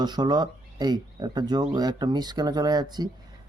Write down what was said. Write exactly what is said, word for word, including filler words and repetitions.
ষোলো, এই একটা যোগ, একটা মিস কেন চলে যাচ্ছি?